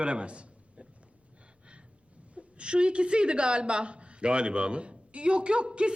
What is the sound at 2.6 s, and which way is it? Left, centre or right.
Speech, right.